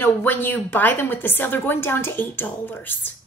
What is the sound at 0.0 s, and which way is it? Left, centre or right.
A woman's voice, left.